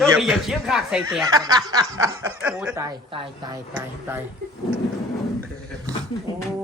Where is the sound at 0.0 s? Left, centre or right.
Centre.